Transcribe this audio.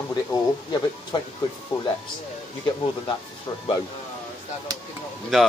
With it all. Yeah, but 20 quid for 4 laps. Yeah. You get more than that for three. Well, Oh, is that not good? Not no.